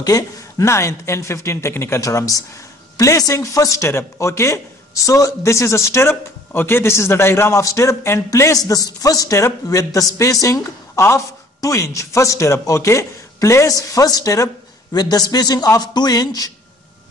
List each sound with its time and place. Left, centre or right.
0.0 s a man's voice: left
2.0 s a man's voice: left
13.7 s speech: left
14.9 s a man's voice: left
15.8 s a man's voice: left